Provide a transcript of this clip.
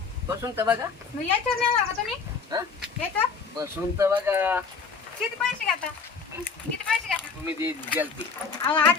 बसून तर बघा. मग याच्यावर नाही येणार का तुम्ही? हा? याच्यावर? बसून तर बघा. किती पैसे घेता? किती पैसे घेता? तुम्ही ते गेलती. अहो.